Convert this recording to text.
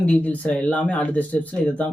டீட்டெயில்ஸில் எல்லாமே அடுத்த ஸ்டெப்ஸில் இதை தான்.